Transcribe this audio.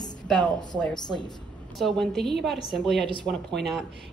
Bell flare sleeve. So when thinking about assembly, I just want to point out